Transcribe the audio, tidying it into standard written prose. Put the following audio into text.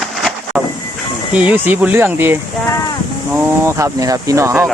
พี่อยู่ศรีบุญเรื่องดี จ้า อ๋อครับนี่ครับพี่น้องเฮา